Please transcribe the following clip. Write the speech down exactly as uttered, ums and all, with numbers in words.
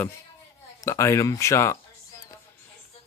the item shop.